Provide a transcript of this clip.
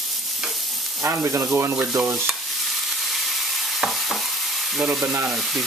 And we're gonna go in with those little bananas. Be